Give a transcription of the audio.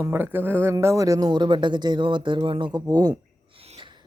നമ്മുടെ ഇതുണ്ടാവും ഒരു 100 ബെഡൊക്കെ ചെയ്ത് 10 രൂപ എണ്ണമൊക്കെ പോവും.